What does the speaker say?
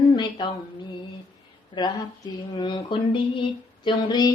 ไม่ต้องมี รักจริงคนดีจงรี